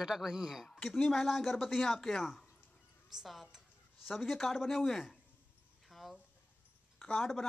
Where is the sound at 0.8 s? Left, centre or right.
Centre.